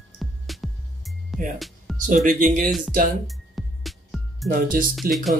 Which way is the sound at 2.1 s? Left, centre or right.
Right.